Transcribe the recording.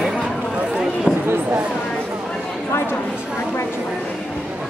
I don't. I graduated.